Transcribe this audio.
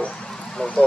Lo.